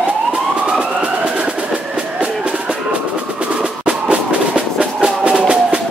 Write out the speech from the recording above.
(no speech)